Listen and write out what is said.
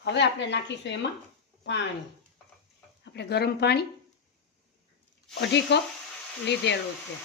હવે આપણે નાખીશું એમાં પાણી. આપણે ગરમ પાણી 2.5 કપ લીધેલું છે.